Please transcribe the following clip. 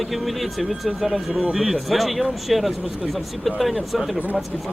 Міліції, ви це зараз зробите. Дивіться, Значить, я вам ще раз розказав, всі питання в центрі громадський центр.